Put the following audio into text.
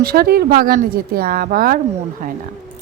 সংসারীর বাগানে যেতে আবার মন হয় না।